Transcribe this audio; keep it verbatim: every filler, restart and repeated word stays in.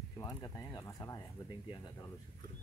Cuma kan katanya nggak masalah ya, penting dia nggak terlalu subur.